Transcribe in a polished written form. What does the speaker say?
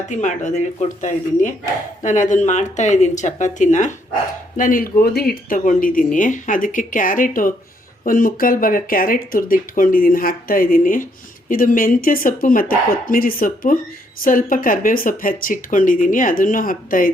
ಚಪಾತಿ ಮಾಡೋದು ಹೇಳ್ಕೊಡ್ತಾ ಇದ್ದೀನಿ. ನಾನು ಅದನ್ನು ಮಾಡ್ತಾಯಿದ್ದೀನಿ ಚಪಾತಿನ. ನಾನು ಇಲ್ಲಿ ಗೋಧಿ ಹಿಟ್ಟು ತೊಗೊಂಡಿದ್ದೀನಿ. ಅದಕ್ಕೆ ಕ್ಯಾರೆಟು ಒಂದು ಮುಕ್ಕಾಲು ಭಾಗ ಕ್ಯಾರೆಟ್ ತುರಿದು ಇಟ್ಕೊಂಡಿದ್ದೀನಿ, ಹಾಕ್ತಾಯಿದ್ದೀನಿ. ಇದು ಮೆಂತ್ಯ ಸೊಪ್ಪು ಮತ್ತು ಕೊತ್ತಂಬರಿ ಸೊಪ್ಪು, ಸ್ವಲ್ಪ ಕರಿಬೇವು ಸೊಪ್ಪು ಹೆಚ್ಚಿಟ್ಕೊಂಡಿದ್ದೀನಿ, ಅದನ್ನು ಹಾಕ್ತಾಯಿದ್ದೀನಿ.